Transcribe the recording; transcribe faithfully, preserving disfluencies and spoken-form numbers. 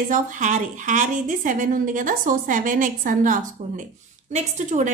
Of Harry, హ్యారీది seven ఉంది కదా, so seven X అని రాసుకోండి. నెక్స్ట్ చూడండి.